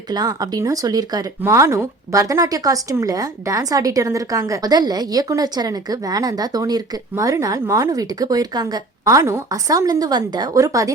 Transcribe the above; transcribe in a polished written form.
அப்படின்னு சொல்லியிருக்காரு. மானு பரதநாட்டிய காஸ்டியூம்ல டான்ஸ் ஆடிட்டு இருந்திருக்காங்க. முதல்ல இயக்குனர் சரணுக்கு வேணாம் தான் தோணிருக்கு. மறுநாள் மானு வீட்டுக்கு போயிருக்காங்க. மானு அசாம்ல இருந்து வந்த ஒரு